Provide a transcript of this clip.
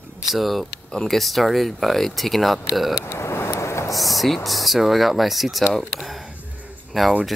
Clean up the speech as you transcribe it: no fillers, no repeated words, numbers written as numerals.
So I'm gonna get started by taking out the seats. So I got my seats out. Now we'll just